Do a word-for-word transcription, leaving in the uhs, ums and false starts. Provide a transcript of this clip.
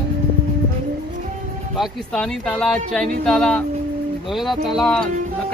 पाकिस्तानी ताला, चाइनी ताला, लोहे का ताला।